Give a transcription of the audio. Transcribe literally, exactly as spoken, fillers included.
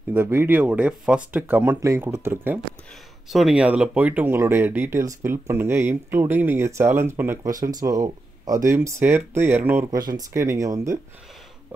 இந்த வீடியோவுடைய ஃபஸ்ட்டு கமெண்ட்லேயும் கொடுத்துருக்கேன். ஸோ நீங்கள் அதில் போயிட்டு உங்களுடைய டீட்டெயில்ஸ் ஃபில் பண்ணுங்கள். இன்க்ளூடிங் நீங்கள் சேலஞ்ச் பண்ண கொஷின்ஸ் அதையும் சேர்த்து இரநூறு கொஷின்ஸ்க்கே நீங்கள் வந்து.